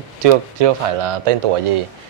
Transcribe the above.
Chưa phải là tên tuổi gì.